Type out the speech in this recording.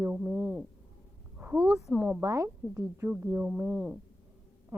Me? Whose mobile did you give me?